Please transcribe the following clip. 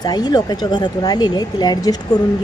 आई लोकांच्या घरातून आलेली आहे, तिला ॲडजस्ट करून घे.